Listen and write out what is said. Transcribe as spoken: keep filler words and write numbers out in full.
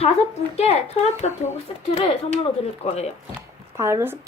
다섯 분께 철학자 도구 세트를 선물로 드릴 거예요. 바로.